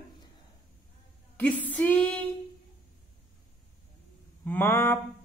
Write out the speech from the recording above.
किसी माप।